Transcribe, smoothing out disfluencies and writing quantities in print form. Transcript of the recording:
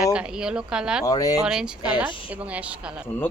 Yellow colour, orange colour এবং ash colour.